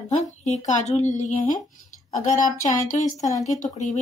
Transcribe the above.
लगभग ये काजू लिए हैं। अगर आप चाहें तो इस तरह की टुकड़ी भी।